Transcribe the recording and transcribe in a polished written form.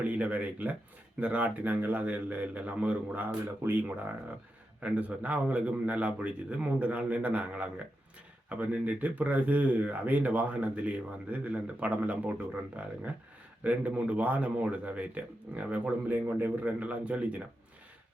வெளியில் வரைக்கல இந்த ராட்டினங்கள் அது எல்லாம் ஏறும் கூட அதில் குளியும் கூட ரெண்டு சொன்னால் அவங்களுக்கும் நல்லா பிடிச்சிது. 3 நாள் நின்று நாங்கள் அங்கே. அப்போ நின்றுட்டு பிறகு அவையின் வாகனத்திலேயே வந்து இதில் இந்த படமெல்லாம் போட்டு விட்றேன்னு பாருங்க. 2-3 வாகனமும் ஓடுது அவைட்டு. அவை கொழும்புலேயும் கொண்டே விடுறேன்னெல்லாம் சொல்லிச்சினோம்.